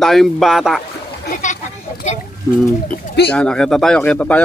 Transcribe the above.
Tayong bata. Yan, akita tayo, akita tayo.